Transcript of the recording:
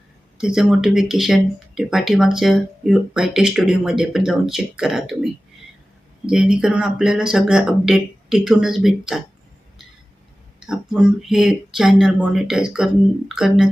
त्याचं नोटिफिकेशन ते पाठीमागच्या YT स्टुडिओमध्ये पण जाऊन चेक करा तुम्ही, जेणेकरून आपल्याला सगळ्या अपडेट तिथूनच भेटतात. आपण हे चॅनल मॉनिटाईज करण्याचा.